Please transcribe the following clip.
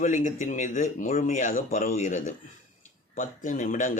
சிவலிங்கத்தின் மீது முழுமையாக பரவுகிறது. 10 நிமிடங்கள்.